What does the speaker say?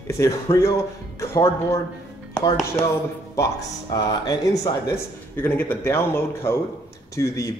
It's a real cardboard, hard-shelled box. And inside this, you're gonna get the download code to the